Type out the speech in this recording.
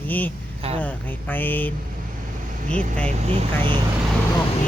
ครับ ให้ไปหนีไกลหนีไกลโรคหนี